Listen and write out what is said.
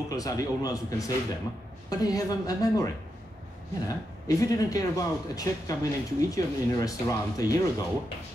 Locals are the only ones who can save them, but they have a memory. If you didn't care about a Czech coming in to eat in a restaurant a year ago,